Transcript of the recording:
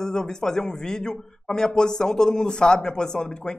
Resolvi fazer um vídeo com a minha posição, todo mundo sabe minha posição do Bitcoin.